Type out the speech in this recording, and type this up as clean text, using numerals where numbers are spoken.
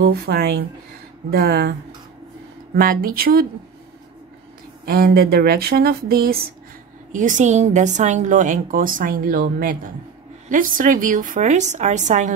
We'll find the magnitude and the direction of this using the sine law and cosine law method. Let's review first our sine